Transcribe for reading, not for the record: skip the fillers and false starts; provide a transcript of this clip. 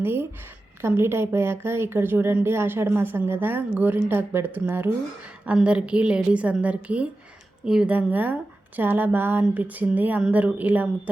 Complete అయిపోయాక ఇక్కడ చూడండి, ఆషాఢ మాసం కదా, గోరింటాకు పెడుతున్నారు అందరికీ, లేడీస్ అందరికీ. ఈ విధంగా చాలా బాగా అనిపించింది. అందరూ ఇలా.